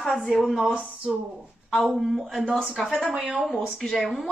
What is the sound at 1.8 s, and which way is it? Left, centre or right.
Speech, centre.